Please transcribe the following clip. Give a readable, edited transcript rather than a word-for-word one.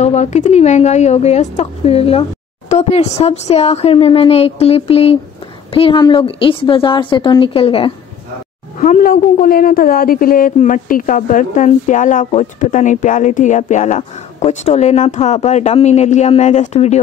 कितनी महंगाई हो गई, अस्तगफिरुल्लाह। तो फिर सबसे आखिर में मैंने एक क्लिप ली, फिर हम लोग इस बाज़ार से तो निकल गए। हम लोगों को लेना था दादी के लिए एक मट्टी का बर्तन, प्याला, कुछ पता नहीं प्याली थी या प्याला, कुछ तो लेना था, पर अम्मी ने लिया, मैं जस्ट वीडियो।